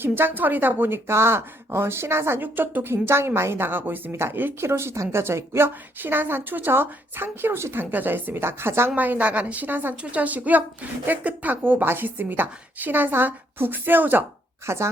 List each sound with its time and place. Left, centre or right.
0.0 s a woman's voice: right
9.0 s a woman's voice: right
14.7 s a woman's voice: right